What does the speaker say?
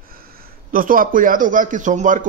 दोस्तों, आपको याद होगा कि सोमवार को